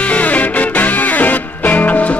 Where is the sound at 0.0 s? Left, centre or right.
Left.